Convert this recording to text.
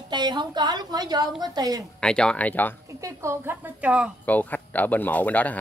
Tiền không có, lúc mới vô không có tiền. Ai cho? Ai cho? Cái cô khách nó cho. Cô khách ở bên mộ bên đó đó hả?